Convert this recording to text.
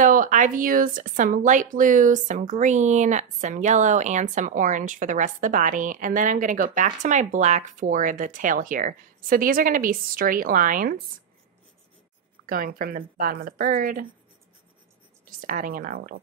So I've used some light blue, some green, some yellow, and some orange for the rest of the body. And then I'm going to go back to my black for the tail here. So these are going to be straight lines going from the bottom of the bird, just adding in a little